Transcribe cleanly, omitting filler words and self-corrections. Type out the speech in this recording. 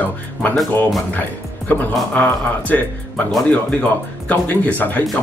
問一個問題，佢問我即係問我呢個究竟其實喺咁。